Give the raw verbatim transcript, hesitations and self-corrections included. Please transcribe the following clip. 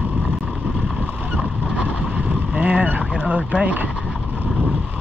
And we got another bank.